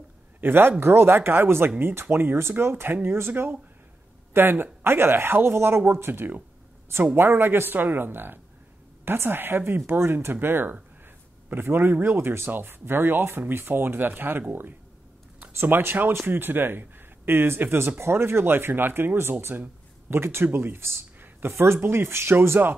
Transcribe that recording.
If that girl, that guy was like me 20 years ago, 10 years ago, then I got a hell of a lot of work to do. So why don't I get started on that? That's a heavy burden to bear. But if you want to be real with yourself, very often we fall into that category. So my challenge for you today is if there's a part of your life you're not getting results in, look at two beliefs. The first belief shows up.